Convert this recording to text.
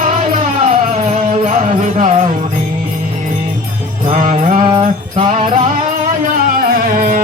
यावे धावणे, छाया ताराया.